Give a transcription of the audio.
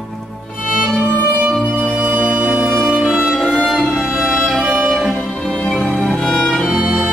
(no speech)